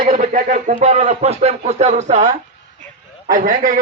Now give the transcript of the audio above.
ಆಗಿರ್ಬೇಕು. ಯಾಕಂದ್ರೆ ಕುಂಬಾರದ first time ಕುಸ್ತಿ ಆದ್ರೂ ಸಹ ಅದು ಹೆಂಗ.